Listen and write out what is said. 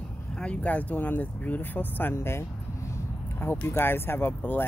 How you guys doing on this beautiful Sunday? I hope you guys have a blessed.